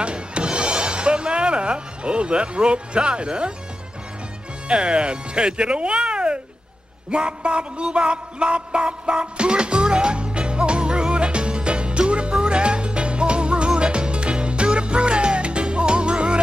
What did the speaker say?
Banana, hold that rope tight, huh? And take it away! Womp bop loo bop lop bop bop, tutti frutti, oh Rudy, tutti frutti, oh Rudy, tutti frutti, oh Rudy.